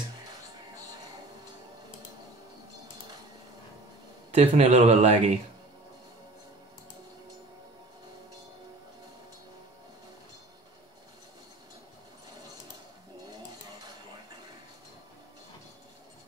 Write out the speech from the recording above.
Definitely a little bit laggy.